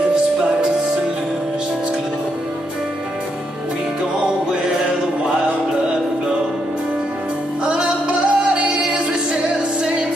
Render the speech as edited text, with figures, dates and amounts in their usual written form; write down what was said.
By disillusions glow. We go where the wild blood flows. On our bodies we share the same.